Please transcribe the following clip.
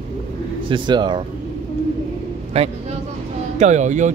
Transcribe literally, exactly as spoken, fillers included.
四十二。哎，要有优。